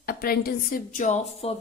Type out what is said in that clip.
Apprenticeship job for